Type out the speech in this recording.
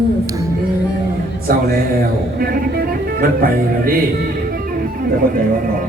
อฟังเด้อ เศร้าแล้ว มันไปแล้วนี่ แต่เข้าใจว่าหนอ